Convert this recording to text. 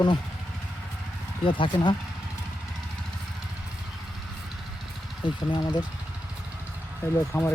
কোনো ইয়ে থাকে না। এইখানে আমাদের এগুলো খামার।